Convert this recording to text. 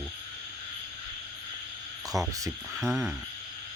ขอบ 15